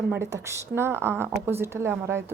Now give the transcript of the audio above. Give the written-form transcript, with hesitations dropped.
ಮಾಡಿದ ತಕ್ಷಣ ಆಪೋಸಿಟಲ್ಲಿ ಆ ಮರ ಇತ್ತು.